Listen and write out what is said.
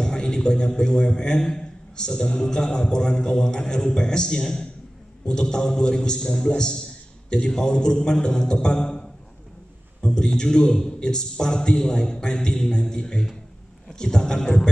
Karena ini banyak BUMN sedang buka laporan keuangan RUPS-nya untuk tahun 2019. Jadi Paul Krugman dengan tepat memberi judul It's Party Like 1998. Kita akan